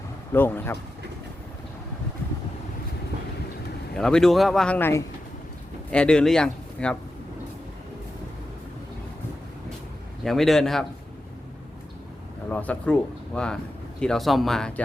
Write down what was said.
โล่งนะครับ เดี๋ยวเราไปดูครับว่าข้างใน แอร์เดินหรือยังนะครับ ยังไม่เดินนะครับ เดี๋ยวรอสักครู่ว่าที่เราซ่อมมาจะ